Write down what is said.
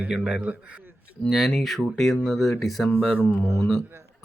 എനിക്കുണ്ടായിരുന്നു. ഞാൻ ഈ ഷൂട്ട് ചെയ്യുന്നത് ഡിസംബർ 3.